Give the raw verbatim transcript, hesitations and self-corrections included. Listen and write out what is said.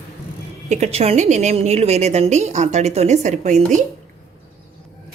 ఇక్కడ చూడండి, నేనేం నీళ్లు వేయలేదండి, ఆ తడితోనే సరిపోయింది.